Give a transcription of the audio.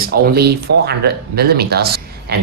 Only 400 millimeters, and